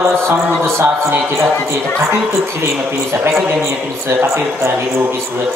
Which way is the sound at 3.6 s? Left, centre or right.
Right.